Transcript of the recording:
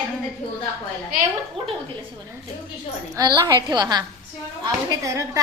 तिथं ठेवू दाखवायला. ए, उठ उठ तिला शिवणे, उठ. ठेवू की शिवानी? लाहाय ठेवा हा. अहो, हे तर.